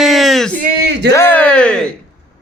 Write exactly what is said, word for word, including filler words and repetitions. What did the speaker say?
કી જય.